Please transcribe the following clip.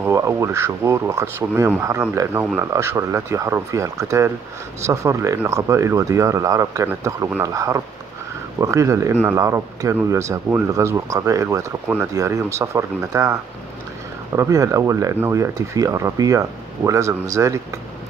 هو أول الشهور، وقد سمي محرم لأنه من الأشهر التي يحرم فيها القتال. صفر لأن قبائل وديار العرب كانت تخلو من الحرب، وقيل لأن العرب كانوا يذهبون لغزو القبائل ويتركون ديارهم صفر المتاع. ربيع الأول لأنه يأتي في الربيع ولزم ذلك.